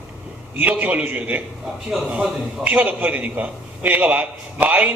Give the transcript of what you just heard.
이렇게 걸려줘야 돼. 아, P가 더 커야 되니까. P가 더 커야 되니까. 얘가.